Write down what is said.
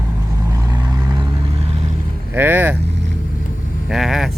เออ นะฮะ